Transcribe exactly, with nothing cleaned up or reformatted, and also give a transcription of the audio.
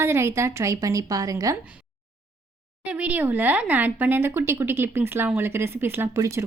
மாதிரி ரைத்தா ட்ரை பண்ணி பாருங்கள். இந்த வீடியோவில் நான் ஆட் பண்ண இந்த குட்டி குட்டி கிளிப்பிங்ஸ்லாம் உங்களுக்கு ரெசிபிஸ்லாம் பிடிச்சிருக்கும்.